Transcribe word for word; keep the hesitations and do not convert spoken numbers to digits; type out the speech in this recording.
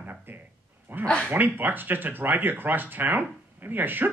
Up there. Wow, twenty bucks just to drive you across town? Maybe I should.